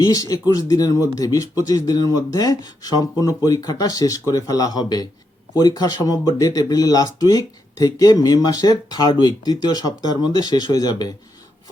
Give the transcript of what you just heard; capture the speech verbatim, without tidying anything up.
বিশ একুশ দিনের মধ্যে, বিশ পঁচিশ দিনের মধ্যে সম্পূর্ণ পরীক্ষাটা শেষ করে ফেলা হবে। পরীক্ষার সম্ভাব্য ডেট এপ্রিলের লাস্ট উইক থেকে মে মাসের থার্ড উইক, তৃতীয় সপ্তাহের মধ্যে শেষ হয়ে যাবে।